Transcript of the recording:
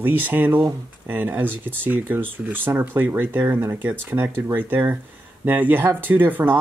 Release handle, and as you can see, it goes through the center plate right there, and then it gets connected right there. Now you have two different